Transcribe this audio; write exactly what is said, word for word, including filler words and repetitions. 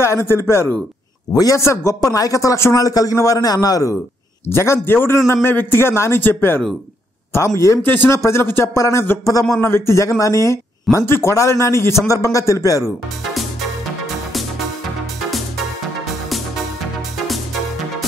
ఆయన తెలిపారు. వైఎస్ఆర్ గొప్ప నాయకత్వ లక్షణాలు కలిగిన వారని అన్నారు. జగన్ దేవుడిని నమ్మే వ్యక్తిగా నాని చెప్పారు. తాము ఏం చేసినా ప్రజలకు చెప్పాలనే దృక్పథం ఉన్న వ్యక్తి జగన్ అని మంత్రి కొడాలి నాని ఈ సందర్భంగా తెలిపారు.